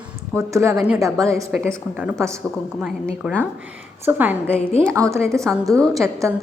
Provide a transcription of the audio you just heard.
ఒత్తులు అవన్నీ డబ్బాలు వేసి పెట్టేసుకుంటాను, పసుపు కుంకుమ అవన్నీ కూడా. సో ఫైనల్గా ఇది అవతలైతే సందు చెత్త అంతా.